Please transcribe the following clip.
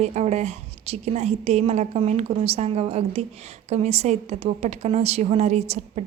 आवडायची की नाही ते मला कमेंट करून सांगावं. अगदी कमी साहित्यात व पटकन अशी होणारी चटपटीत.